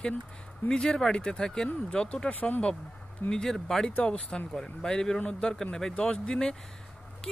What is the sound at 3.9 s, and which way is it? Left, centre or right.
Speech, left.